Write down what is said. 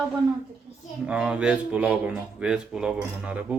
Veg pulao बनव, veg pulao बनवणार आहे. बघू.